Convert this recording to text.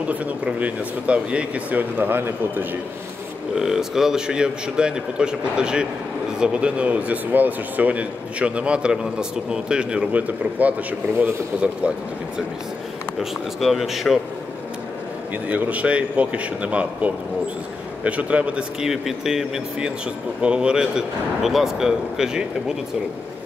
До фінуправління, спитав, є якісь сьогодні нагальні платежі. Сказали, що є щоденні поточні платежі. За годину з'ясувалося, що сьогодні нічого нема, треба на наступному тижні робити проплати чи проводити по зарплаті до кінця місяця. Я сказав, якщо і грошей поки що нема в повному обсязі. Якщо треба десь в Києві піти, Мінфін, щось поговорити, будь ласка, кажіть, я буду це робити.